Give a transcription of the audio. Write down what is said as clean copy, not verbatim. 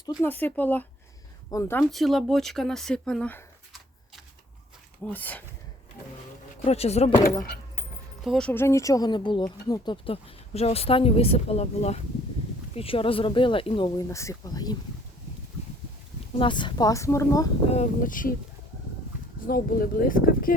Тут насипала, вон там ціла бочка насипана. Ось. Коротше, зробила. Того, що вже нічого не було. Ну, тобто, вже останню висипала була. І вчора зробила і нову насипала їм. У нас пасмурно вночі. Знов були блискавки.